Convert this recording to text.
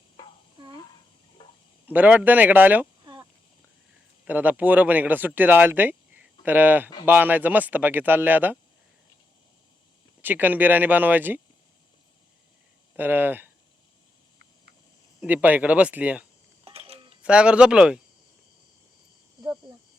बरं वाटतं ना इकडं आल्यावर? तर आता पोरं पण इकडं सुट्टीला आले ते, तर बाणायचं मस्त बाकी चाललंय आता, चिकन बिर्याणी बनवायची. तर दीपा इकडं बसली आहे. सागर झोपला होय? झोपला.